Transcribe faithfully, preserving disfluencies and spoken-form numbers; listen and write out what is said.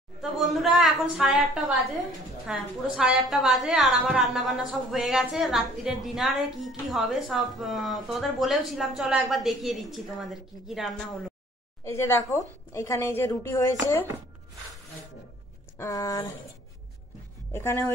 তো বন্ধুরা এখন সাড়ে আটটা বাজে, হ্যাঁ পুরো সাড়ে আটটা বাজে, আর আমার রান্না বান্না সব হয়ে গেছে। রাত্রিরের ডিনারে কি কি হবে সব তোমাদের বলেও ছিলাম, চলো একবার দেখিয়ে দিচ্ছি তোমাদের কি কি রান্না হলো। এই যে দেখো এখানে এই যে রুটি হয়েছে, আর এখানে।